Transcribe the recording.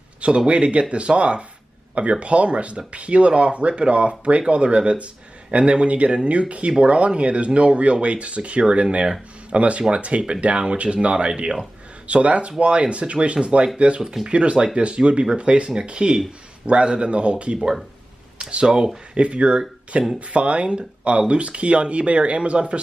So the way to get this off of your palm rest is to peel it off, rip it off, break all the rivets, and then when you get a new keyboard on here, there's no real way to secure it in there unless you want to tape it down, which is not ideal. So that's why in situations like this, with computers like this, you would be replacing a key rather than the whole keyboard. So if you can find a loose key on eBay or Amazon for